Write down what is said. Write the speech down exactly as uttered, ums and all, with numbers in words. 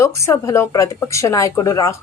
లోక్సభలో ప్రతిపక్ష నాయకుడు రాహుల్.